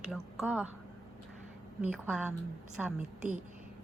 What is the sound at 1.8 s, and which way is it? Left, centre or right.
Speech, centre.